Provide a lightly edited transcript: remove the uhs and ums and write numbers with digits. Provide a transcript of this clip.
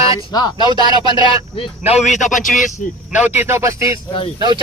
9, 10, 9, 15, 9, 20, 9, 25, 9, 30, 9, 35, 9.